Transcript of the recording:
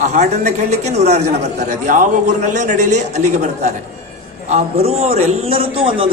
ಆ ಹಾಡನ್ನು ಕೇಳಲಿಕ್ಕೆ ನೂರಾರು ಜನ ಬರ್ತಾರೆ. ಅದು ಯಾವ ಊರಿನಲ್ಲೇ ನಡೀಲಿ, ಅಲ್ಲಿಗೆ ಬರ್ತಾರೆ. ಆ ಬರುವವರೆಲ್ಲರದ್ದು ಒಂದೊಂದು.